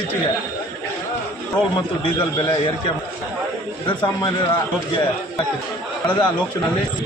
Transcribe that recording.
ಇತ್ತೀಚೆಗೆ ಪೆಟ್ರೋಲ್ ಮತ್ತು ಡೀಸೆಲ್ ಬೆಲೆ ಏರಿಕೆ ಜನಸಾಮಾನ್ಯರ ಬಗ್ಗೆ ಕಳೆದ ಲೋಕಸಭೆಯಲ್ಲಿ.